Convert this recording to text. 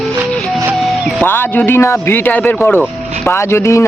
পা যদি না ভি টাইপের করো, পা যদি।